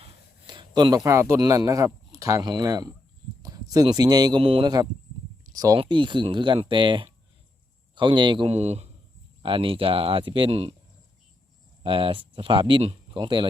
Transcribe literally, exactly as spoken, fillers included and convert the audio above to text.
ต้นบักพร้าวต้นนั้นนะครับข้างห้องน้ำ ซึ่งสีใหญ่กว่าหมูนะครับ สองปีครึ่งคือกันแต่ เขาใหญ่กว่าหมู อันนี้ก็อาจจะเป็น เอ่อสภาพดินของแต่ละ